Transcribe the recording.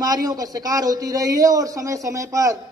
बीमारियों का शिकार होती रही है और समय समय पर।